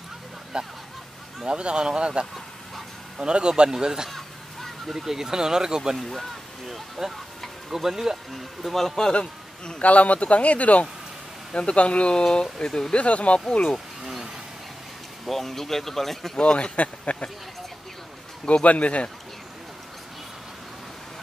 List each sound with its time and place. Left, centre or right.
0.5 s speech: centre
4.1 s honk: centre
4.8 s speech: centre
5.9 s speech: centre
7.7 s speech: centre
8.3 s speech: centre; by 9.8 s left
9.8 s speech: left
12.9 s speech: left
15.2 s speech: centre
16.5 s speech: left
18.4 s speech: left